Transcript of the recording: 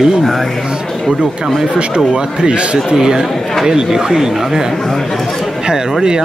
Och då kan man ju förstå att priset är en väldig skillnad här. Här har det